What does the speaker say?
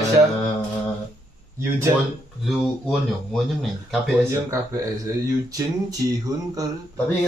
Yujin. Wonyoung nih KBS. Wonyoung KBS, Yujin, Jihoon karo Tapi.